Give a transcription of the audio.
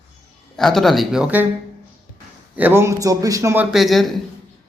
এতটা লিখবে, ওকে। এবং 24 নম্বর পেজের।